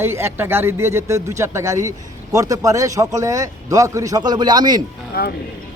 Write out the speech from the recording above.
এই একটা গাড়ি দিয়ে যেতে দুই চারটা গাড়ি করতে পারে। সকলে দোয়া করি, সকলে বলি আমিন।